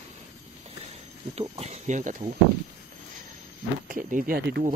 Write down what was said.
Untuk yang tak tahu, bukit ni dia ada dua.